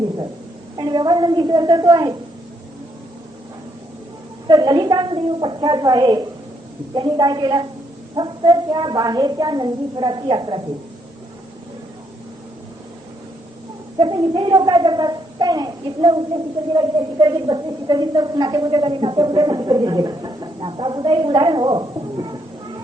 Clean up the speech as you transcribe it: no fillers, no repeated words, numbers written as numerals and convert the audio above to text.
नंदीश्वर आणि व्यवहार नंदीश्वर तर तो आहे. तर ललितांदेव पठ्ठ्या जो आहे त्यांनी काय केलं, फक्त त्या बाहेरच्या नंदीश्वराची यात्रा केली. तसं इथेही लोक काय करतात, काय नाही, इथलं उठले शिकर्जीला गेले, शिकर्जीत बसले, शिकर्जीत नातेपुत्यात आले, नातेपुत्यात शिकर्जीत गेले. नातापुता एक उदाहरण हो.